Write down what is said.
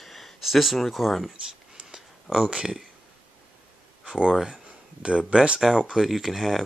System requirements. Okay, for the best output you can have